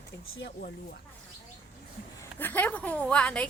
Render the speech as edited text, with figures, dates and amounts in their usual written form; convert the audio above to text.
เป็นเคี้ยอัวลัว ก็เลยบ่ฮู้ว่าอันใด